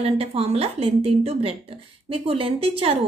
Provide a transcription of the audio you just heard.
అంటే formula length into breadth. మీకు length ఇచ్చారు.